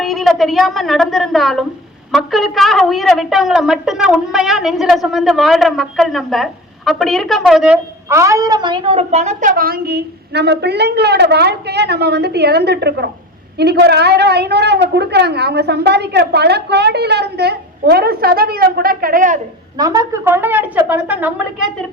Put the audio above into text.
ரீதியில தெரியாம நடந்திருந்தாலும் மக்களுக்காக உயிரை விட்டவங்களை மட்டும்தான் உண்மையா நெஞ்சில சுமந்து வாழ்ற மக்கள் நம்ம. அப்படி இருக்கும்போது 1000 500 பணத்தை வாங்கி நம்ம பிள்ளைங்களோட வாழ்க்கைய நம்ம வந்துட்டு இழந்துட்டு இருக்கிறோம். இன்னைக்கு ஒரு 1000 500 அவங்க கொடுக்குறாங்க. அவங்க சம்பாதிக்கிற பல கோடியில இருந்து 1% கூட கிடையாது. நமக்கு கொள்ளையடிச்ச பணத்தை நம்மளுக்கே திருப்பி.